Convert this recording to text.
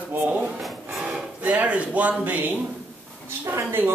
Wall. There is one beam standing.